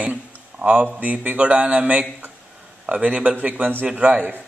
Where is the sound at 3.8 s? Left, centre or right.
Right.